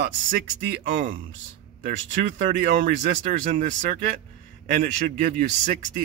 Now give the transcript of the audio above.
About 60 ohms. There's two 30 ohm resistors in this circuit, and it should give you 60